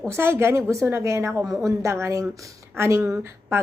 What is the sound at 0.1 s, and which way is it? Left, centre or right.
Speech, right.